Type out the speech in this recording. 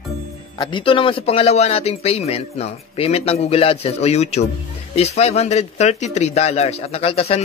At dito naman sa pangalawa nating payment, no, payment ng Google AdSense o YouTube is $533 at nakaltasan.